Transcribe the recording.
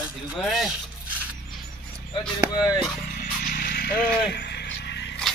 Dhirubhai, ઓ ધીરુભાઈ, ઓય.